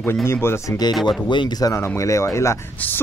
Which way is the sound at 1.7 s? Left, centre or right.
Left.